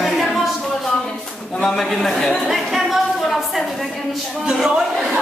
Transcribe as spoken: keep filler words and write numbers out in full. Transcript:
Nekem van tollam. Na már megint neked? Nekem van tollam, szemüvegem is van.